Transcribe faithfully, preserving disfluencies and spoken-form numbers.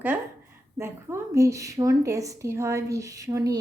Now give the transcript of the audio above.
দেখো ভীষণ টেস্টি হয়, ভীষণই।